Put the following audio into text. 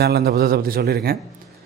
சேனலில் இந்த புத்தகத்தை பற்றி சொல்லியிருக்கேன்.